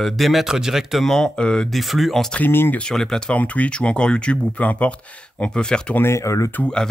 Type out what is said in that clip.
D'émettre directement des flux en streaming sur les plateformes Twitch ou encore YouTube ou peu importe. On peut faire tourner le tout.